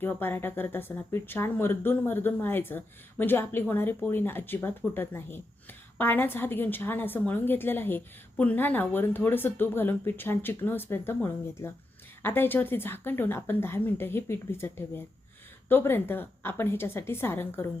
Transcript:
किंवा पराठा करत असताना पीठ छान मर्दून मर्दून मळायचं, म्हणजे आपली होणारी पोळी ना अजिबात फुटत नाही. पाण्याचा हात घेऊन छान असं मळून घेतलेलं आहे. पुन्हा ना वरून थोडंसं तूप घालून पीठ छान चिकनं होईपर्यंत मळून घेतलं. आता याच्यावरती झाकण ठेवून आपण 10 मिनटं हे पीठ भिजत ठेवूयात. तोपर्यंत आपण ह्याच्यासाठी सारण करून.